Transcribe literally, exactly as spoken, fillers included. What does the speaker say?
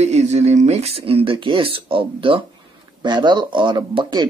Easily mixed in the case of the barrel or bucket.